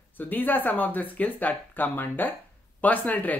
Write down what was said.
So these are some of the skills that come under personal